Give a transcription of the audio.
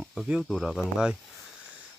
viau turah kan ngai.